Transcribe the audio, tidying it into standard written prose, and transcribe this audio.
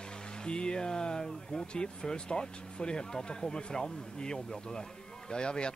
I god tid før start for i hele tatt å komme fram i området der. Ja, jeg vet.